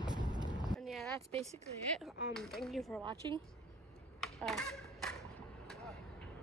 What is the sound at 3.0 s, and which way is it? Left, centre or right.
Speech, centre.